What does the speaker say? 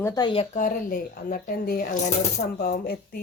തയ്യക്കാരല്ലേ, എന്നിട്ട് എന്ത് അങ്ങനെ ഒരു സംഭവം എത്തി.